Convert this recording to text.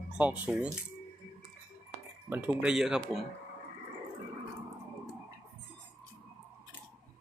คอกสูง บรรทุกได้เยอะครับผม